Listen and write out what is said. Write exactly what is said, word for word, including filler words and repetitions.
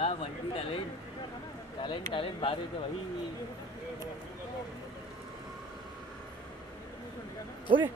Multi talent talent talent बाहेर येते भाई. अरे.